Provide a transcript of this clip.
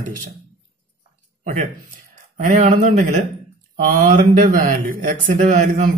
Condition. Okay, അങ്ങനെയാണെന്നുണ്ടെങ്കിൽ ആറിന്റെ value, എക്സിന്റെ വാല്യൂ നമുക്ക്.